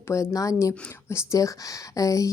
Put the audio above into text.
Поєднанні ось цих.